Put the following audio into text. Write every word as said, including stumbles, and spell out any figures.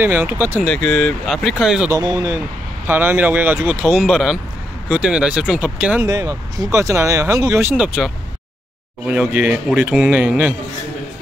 이랑 똑같은데 그 아프리카에서 넘어오는 바람이라고 해가지고 더운 바람, 그것 때문에 날씨가 좀 덥긴 한데 막 죽을 것 같진 않아요. 한국이 훨씬 덥죠. 여러분, 여기 우리 동네에 있는.